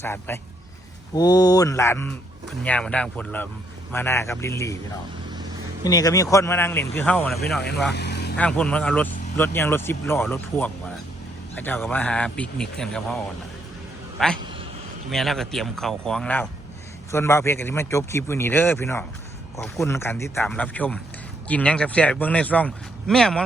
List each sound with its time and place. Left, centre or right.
0.0 s speech: centre
5.8 s speech: centre
7.9 s vehicle: left
8.4 s speech: centre
14.2 s speech: centre